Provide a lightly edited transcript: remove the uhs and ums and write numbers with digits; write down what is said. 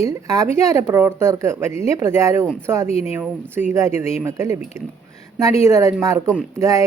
ആഭിചാര പ്രവർത്തകർക്ക് വലിയ പ്രചാരവും സ്വാധീനവും സ്വീകാര്യതയുമൊക്കെ ലഭിക്കുന്നു. നടീനടന്മാർക്കും.